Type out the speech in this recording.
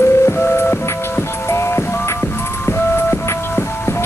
(no speech)